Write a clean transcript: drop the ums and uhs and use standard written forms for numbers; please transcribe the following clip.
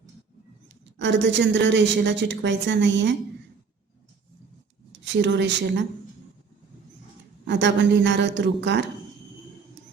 अर्धचंद्र रेषेला चिटकवायचा नाही आहे, शिरोरेषेला. आता आपण लिहिणार आहोत ऋकार.